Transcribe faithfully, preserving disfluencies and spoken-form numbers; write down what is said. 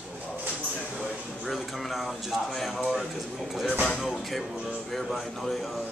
Really coming out and just playing hard because we, because everybody know what we're capable of. Everybody know they uh,